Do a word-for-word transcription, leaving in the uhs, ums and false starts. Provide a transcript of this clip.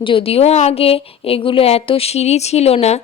যদিও আগে এগুলো এত সিঁড়ি ছিল না।